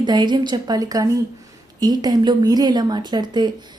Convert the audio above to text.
ధైర్యం చెప్పాలి, కానీ ఈ టైంలో మీరే ఇలా మాట్లాడితే.